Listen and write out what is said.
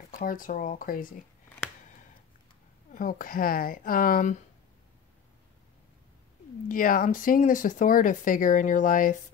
Cards are all crazy. Okay. Yeah, I'm seeing this authoritative figure in your life.